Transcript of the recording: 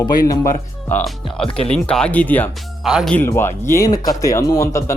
Mobile number ಅದಕ್ಕೆ link ಆಗಿದೆಯಾ, ಆಗಿಲ್ವಾ, ಏನು ಕತೆ ಅನ್ನುವಂಥದ್ದನ್ನು.